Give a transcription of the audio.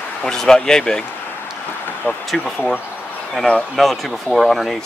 which is about yay big, of 2x4, and another 2x4 underneath.